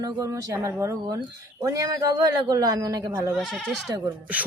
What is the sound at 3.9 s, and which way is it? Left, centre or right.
Speech, right.